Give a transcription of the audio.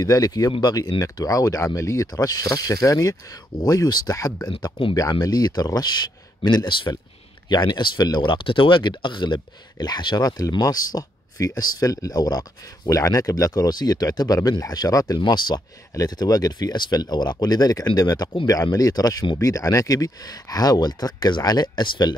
لذلك ينبغي أنك تعاود عملية رش رشة ثانية، ويستحب أن تقوم بعملية الرش من الأسفل، يعني أسفل الأوراق. تتواجد أغلب الحشرات الماصة في أسفل الأوراق، والعناكب الأكاروسية تعتبر من الحشرات الماصة التي تتواجد في أسفل الأوراق، ولذلك عندما تقوم بعملية رش مبيد عناكبي حاول تركز على أسفل.